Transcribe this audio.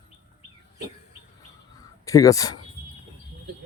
ঠিক আছে।